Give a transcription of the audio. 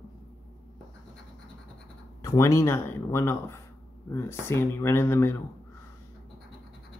29, one off. Sammy right in the middle.